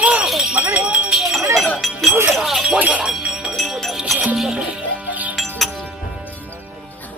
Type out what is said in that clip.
மகனே, மகனே, ஓடி வாடா.